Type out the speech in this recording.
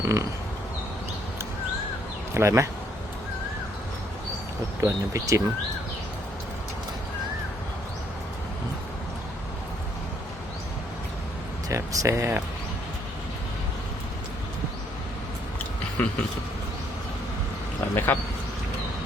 อร่อยไหม รถด่วนยังพี่จิ๋ม แซ่บแซ่บ อร่อยไหมครับ?